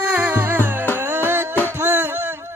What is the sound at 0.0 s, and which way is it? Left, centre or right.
Music, right.